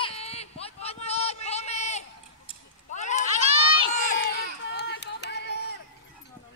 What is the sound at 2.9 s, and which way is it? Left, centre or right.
Run, centre.